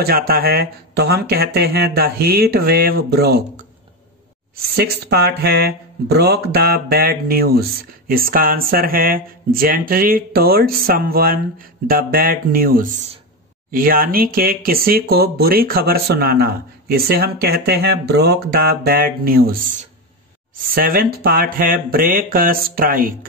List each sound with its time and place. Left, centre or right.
0.0 s speech: right
4.7 s speech: right
20.7 s speech: right